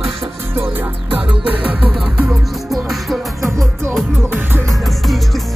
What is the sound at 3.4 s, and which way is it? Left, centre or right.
Music, right.